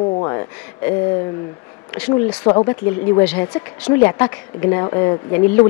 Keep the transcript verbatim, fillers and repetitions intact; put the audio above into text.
شنو الصعوبات اللي واجهتك؟ شنو اللي عطاك يعني اللون؟